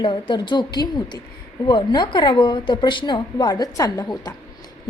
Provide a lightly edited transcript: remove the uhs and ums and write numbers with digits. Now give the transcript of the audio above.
तर जोखीम होती व न करावं तर प्रश्न वाढत चालला होता.